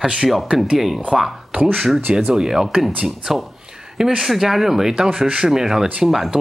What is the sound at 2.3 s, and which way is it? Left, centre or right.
Speech, centre.